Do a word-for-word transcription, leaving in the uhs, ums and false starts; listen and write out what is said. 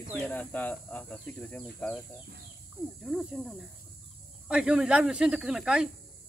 Hasta, hasta así creció mi cabeza. Yo no siento nada. Ay, yo mis labios siento que se me caen.